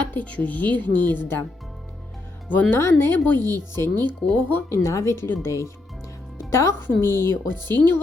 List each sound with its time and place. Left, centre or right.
0.1 s speech: left
2.5 s speech: left
4.8 s a woman's voice: left
6.8 s speech: left